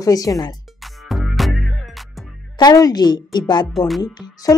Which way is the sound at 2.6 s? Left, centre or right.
Left.